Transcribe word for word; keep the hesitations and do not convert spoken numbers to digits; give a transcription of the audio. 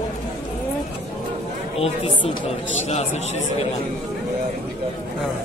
Olti yuz so'm qildi. Kichkinasi uch yuz yigirma.